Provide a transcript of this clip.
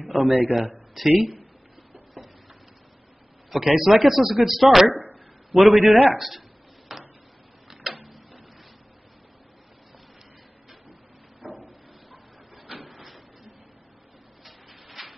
Omega t. Okay, so that gets us a good start. What do we do next?